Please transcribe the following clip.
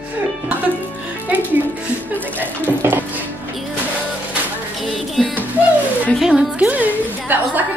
Thank you. That's okay. Okay, let's go. That was like an